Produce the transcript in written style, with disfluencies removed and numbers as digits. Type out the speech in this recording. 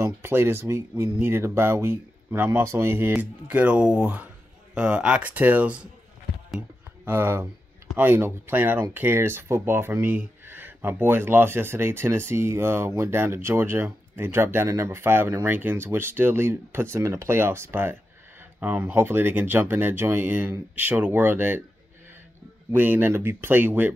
Don't play this week. We needed a bye week. But I'm also in here. Good old oxtails. I don't even know who's playing. I don't care. It's football for me. My boys lost yesterday. Tennessee went down to Georgia. They dropped down to number 5 in the rankings, which still puts them in the playoff spot. Hopefully they can jump in that joint and show the world that we ain't nothing to be played with.